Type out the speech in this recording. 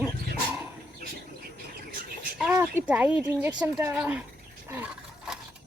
কি টাইট ইঞ্জেকশনটা।